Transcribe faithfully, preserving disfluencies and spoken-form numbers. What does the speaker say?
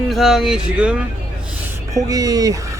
침상이 지금 폭이.